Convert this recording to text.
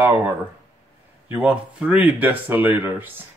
Flour. You want 3 deciliters.